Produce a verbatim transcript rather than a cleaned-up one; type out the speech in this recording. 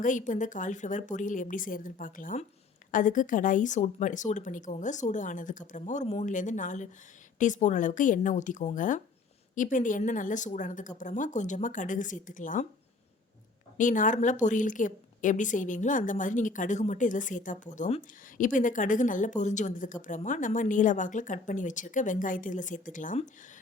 இப்போ இந்த காலிஃப்ளவர் பொரியல் எப்படி செய்கிறதுன்னு பார்க்கலாம். அதுக்கு கடாய் சூடு பண்ணி சூடு பண்ணிக்கோங்க. சூடு ஆனதுக்கப்புறமா ஒரு மூணுலேருந்து நாலு டீஸ்பூன் அளவுக்கு எண்ணெய் ஊற்றிக்கோங்க. இப்போ இந்த எண்ணெய் நல்லா சூடானதுக்கப்புறமா கொஞ்சமாக கடுகு சேர்த்துக்கலாம். நீங்கள் நார்மலாக பொரியலுக்கு எப் எப்படி செய்வீங்களோ அந்த மாதிரி நீங்கள் கடுகு மட்டும் இதில் சேர்த்தா போதும். இப்போ இந்த கடுகு நல்லா பொரிஞ்சு வந்ததுக்கப்புறமா நம்ம நீல வாக்கில் கட் பண்ணி வச்சுருக்க வெங்காயத்தை இதில் சேர்த்துக்கலாம்.